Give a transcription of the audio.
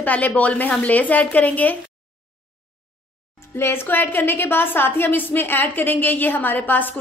पहले बाउल में हम लेज ऐड करेंगे। लेज को ऐड करने के बाद साथ ही हम इसमें ऐड करेंगे ये हमारे पास।